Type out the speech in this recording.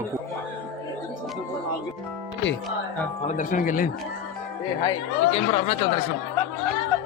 మళ్ళీ దర్శనానికి వెళ్ళి. Hi, came for Arunachal దర్శనం.